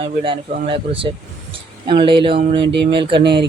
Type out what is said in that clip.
പീഡാനുഭവങ്ങളെക്കുറിച്ച് ഞങ്ങളുടെ ഈ ലോകം മുഴുവന്റെയും മേൽ കരുണയായിരിക്കണമേ.